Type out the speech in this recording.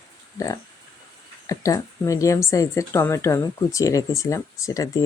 একটা মিডিয়াম সাইজের টমেটো আমি কুচিয়ে রেখেছিলাম, সেটা দিয়ে।